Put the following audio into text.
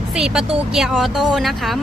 4 ประตูเกียร์ออโต้นะคะ